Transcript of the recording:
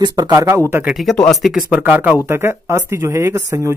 किस प्रकार का ऊतक है, ठीक है। तो अस्थि किस प्रकार का ऊतक है? अस्थि जो है एक संयोजी।